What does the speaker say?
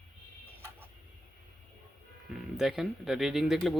দেখেন এটা রিডিং দেখলে।